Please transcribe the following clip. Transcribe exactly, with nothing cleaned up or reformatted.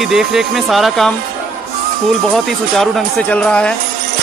देखरेख में सारा काम स्कूल बहुत ही सुचारू ढंग से चल रहा है।